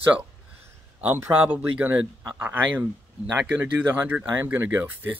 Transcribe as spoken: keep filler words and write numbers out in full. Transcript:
So I'm probably gonna, I am not gonna do the hundred. I am gonna go fifty.